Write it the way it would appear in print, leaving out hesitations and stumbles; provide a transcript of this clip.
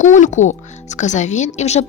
Кульку, сказав він і вже.